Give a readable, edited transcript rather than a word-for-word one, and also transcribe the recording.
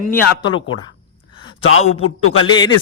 అన్ని ఆత్మలు కూడా చావు పుట్టుక లేని.